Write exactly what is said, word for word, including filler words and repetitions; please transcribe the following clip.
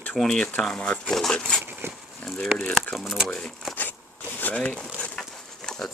twentieth time I've pulled it. And there it is coming away. Okay. That's